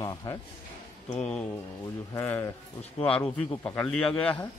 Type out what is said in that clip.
है तो जो है उसको आरोपी को पकड़ लिया गया है।